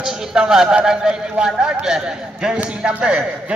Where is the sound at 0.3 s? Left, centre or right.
Centre.